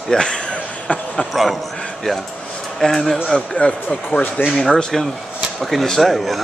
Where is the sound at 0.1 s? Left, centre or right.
Centre.